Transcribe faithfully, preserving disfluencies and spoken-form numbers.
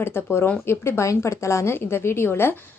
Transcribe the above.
பயன்படுத்த போகிறோம், எப்படி பயன்படுத்தலான்னு இந்த வீடியோவில்.